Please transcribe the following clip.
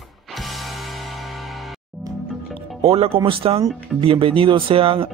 Hola, ¿cómo están? Bienvenidos sean.